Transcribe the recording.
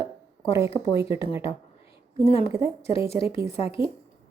കുറേയൊക്കെ പോയി കിട്ടും കേട്ടോ. ഇനി നമുക്കിത് ചെറിയ ചെറിയ പീസാക്കി.